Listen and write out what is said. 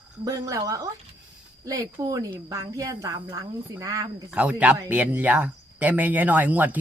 เบิ่งแล้วว่าโอ๊ยเลขปู่นี่บางเที่ยตามหลังสินะเพิ่นก็สิ เขาจับเปลี่ยนยะแต่แม่ยายน้อยงวด